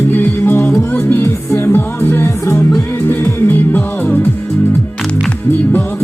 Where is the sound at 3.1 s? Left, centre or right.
Left.